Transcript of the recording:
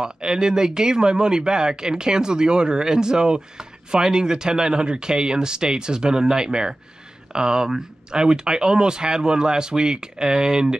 And then they gave my money back and canceled the order. And so finding the 10900K in the States has been a nightmare. I almost had one last week, and